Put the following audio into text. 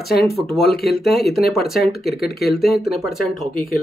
Percent football खेलते हैं, इतने परसेंट क्रिकेट खेलते हैं, इतने परसेंट हॉकी खेलते।